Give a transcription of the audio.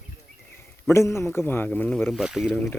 ഇവിടെ നിന്ന് നമുക്ക് വാഗമണ്ണ് വെറും 10 കിലോമീറ്റർ.